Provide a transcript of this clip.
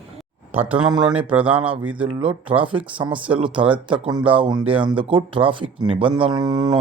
పట్టణంలోని ప్రధాన వీధుల్లో ట్రాఫిక్ సమస్యలు తలెత్తకుండా ఉండేందుకు ట్రాఫిక్ నిబంధనలను.